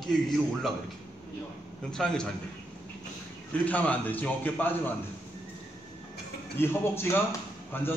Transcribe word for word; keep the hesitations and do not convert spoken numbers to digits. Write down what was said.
어깨 위로 올라가 이렇게. 그럼 트라이앵글 잘 돼. 이렇게 하면 안 돼. 지금 어깨 빠지면 안 돼. 이 허벅지가 관절.